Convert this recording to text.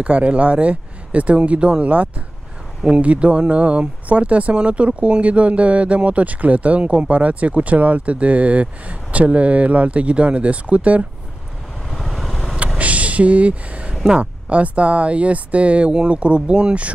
Care îl are este un ghidon lat, un ghidon foarte asemănător cu un ghidon de motocicletă în comparație cu celelalte ghidoane de scooter. Și na, asta este un lucru bun și